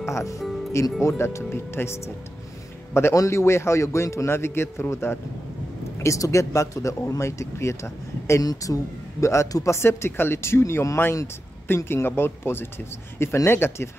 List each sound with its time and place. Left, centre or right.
0.0 s music: left
1.0 s a man's voice: left
6.0 s speech: left
8.4 s speech: left
9.2 s speech: left
9.8 s a man's voice: left